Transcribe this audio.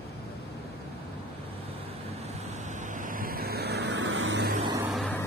(no speech)